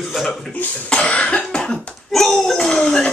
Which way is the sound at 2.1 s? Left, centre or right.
Centre.